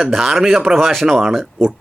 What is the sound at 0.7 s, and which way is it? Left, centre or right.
Speech, centre.